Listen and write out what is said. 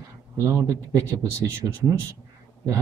O zaman oradaki backup'ı seçiyorsunuz. Ve